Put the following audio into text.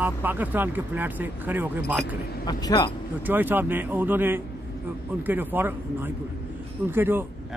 आप पाकिस्तान के फ्लैट से खड़े होकर बात करें। अच्छा। तो चौधरी साहब ने, उन्होंने उनके जो फॉरन उनके जो।